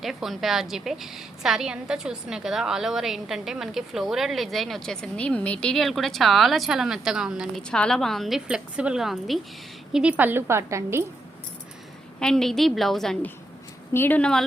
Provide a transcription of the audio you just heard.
PhonePe are GPay. Sari అంతా చూస్తున్నాయి కదా, ఆల్ ఓవర్ ఏంటంటే మనకి ఫ్లోరల్ డిజైన్ వచ్చేసింది. మెటీరియల్ కూడా చాలా చాలా మెత్తగా ఉందండి, చాలా బాగుంది, ఫ్లెక్సిబుల్గా ఉంది. ఇది పళ్ళు పార్ట్ అండి. అండ్ ఇది బ్లౌజ్ అండి. నీడున్న వాళ్ళు.